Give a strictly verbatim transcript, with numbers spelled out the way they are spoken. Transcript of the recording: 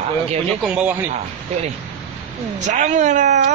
Okey, okey. Penyokong bawah ni. Ha, tengok ni. Sama lah.